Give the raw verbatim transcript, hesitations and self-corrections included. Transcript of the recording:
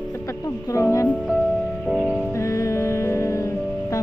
Tempat tongkrongan eh,.